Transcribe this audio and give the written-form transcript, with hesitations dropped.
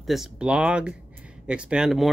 This blog, expand more.